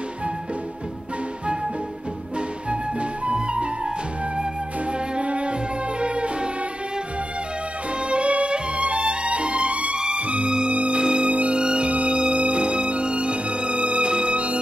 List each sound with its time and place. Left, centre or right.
2.3 s music: right
5.1 s music: right
8.1 s music: right
9.9 s music: right
10.2 s music: right
11.0 s music: right
11.2 s music: right
11.6 s music: right
14.3 s music: right